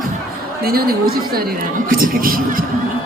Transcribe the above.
내년에 50살이라 갖고 잘 기억이 안 나.